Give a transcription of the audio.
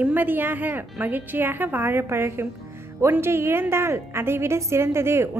நிம்மதியாக மகிழ்ச்சியாக வாழ பழகும். ஒன்றை இழந்தால் அதைவிட சிறந்தது.